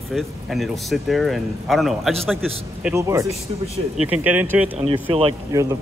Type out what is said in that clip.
Fifth, and it'll sit there, and I don't know. I just like this. It'll work. This is stupid shit. You can get into it and you feel like you're the